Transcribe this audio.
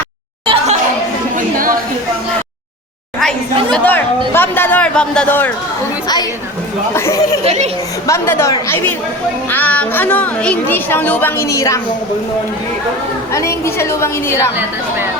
Ay, the door. Bomb the door, bomb the door. Ay. Bomb the door. I mean, ano English ng lupang hinirang? Ano English sa lupang hinirang? Letters ba yan?